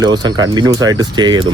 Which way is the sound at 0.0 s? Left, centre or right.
Centre.